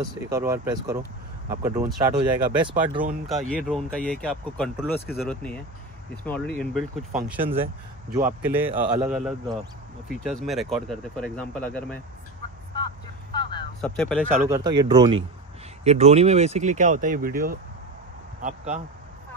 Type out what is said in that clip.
एक और बार प्रेस करो, आपका ड्रोन स्टार्ट हो जाएगा। Best part drone का, ये ड्रोन का ये है कि आपको कंट्रोलर्स की ज़रूरत नहीं है। इसमें ऑलरेडी इनबिल्ट कुछ फंक्शंस हैं जो आपके लिए अलग अलग फीचर्स में रिकॉर्ड करते हैं। फॉर एग्जांपल, अगर मैं सबसे पहले चालू करता हूँ ये ड्रोनी। ये ड्रोनी में बेसिकली क्या होता है, ये वीडियो आपका।